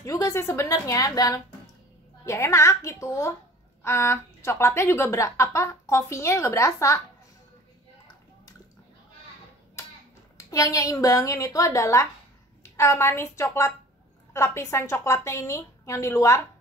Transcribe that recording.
Juga sih sebenarnya, dan ya enak gitu. Coklatnya juga kopinya juga berasa. Yang nyeimbangin itu adalah manis coklat, lapisan coklatnya ini yang di luar.